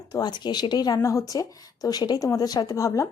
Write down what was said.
তো আজকে সেটাই রান্না হচ্ছে, তো সেটাই তোমাদের সাথে ভাবলাম।